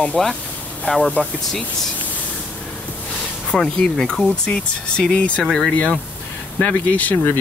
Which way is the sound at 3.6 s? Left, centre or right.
Centre.